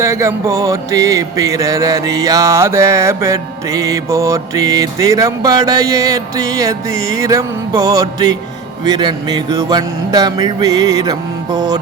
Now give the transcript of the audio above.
போற்றி, பிறரறியாத வெற்றி போற்றி, திறம்பட ஏற்றிய தீரம் போற்றி, விரன்மிகு வண்டமிழ் வீரம் போற்றி.